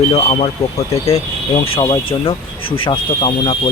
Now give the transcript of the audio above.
আমার পক্ষ থেকে এবং সবার জন্য সুস্বাস্থ্য কামনা।